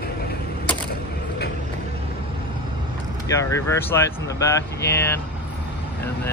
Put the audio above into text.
Got reverse lights in the back again, and